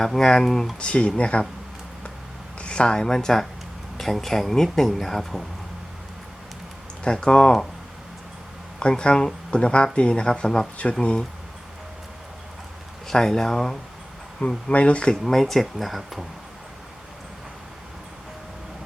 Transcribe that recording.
งานฉีดเนี่ยครับ สายมันจะแข็งๆนิดหนึ่งนะครับผม แต่ก็ ค่อนข้างคุณภาพดีนะครับสำหรับชุดนี้ ใส่แล้ว ไม่รู้สึกไม่เจ็บนะครับผม